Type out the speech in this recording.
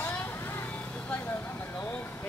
Tôi quay vào nó mà lô.